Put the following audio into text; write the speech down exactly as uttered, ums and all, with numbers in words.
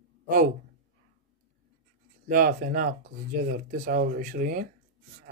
أو ثلاثة ناقص جذر تسعة وعشرين.